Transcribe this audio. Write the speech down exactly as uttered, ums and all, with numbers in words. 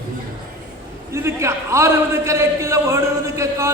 ಇದಕ್ಕೆ ಆರುವುದಕ್ಕೆ ರೆಕ್ಕಿಲ್ಲ, ಓಡುವುದಕ್ಕೆ ಕಾಲು.